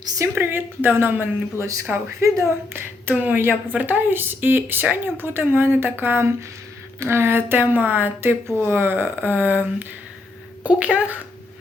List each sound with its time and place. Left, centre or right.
0.3 s speech: right
1.5 s speech: right
2.7 s a woman's voice: right